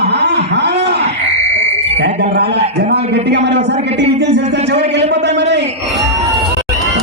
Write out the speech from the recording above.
కేకలు రాలే. జనాలు గట్టిగా మరి ఒకసారి గట్టి విజిల్ చేస్తే చివరికి వెళ్ళిపోతాయి మరి.